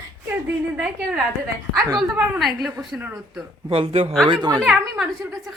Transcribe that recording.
কেউ দিনে দেয়, কেউ রাতে দেয়। আমি বলতে পারবো না এগুলো কোশ্চেনের উত্তর। বলতে হবে আমি বলি, তোমাকে। আমি মানুষের কাছে।